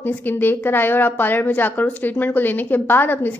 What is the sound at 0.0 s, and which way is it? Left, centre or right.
A woman's voice, left.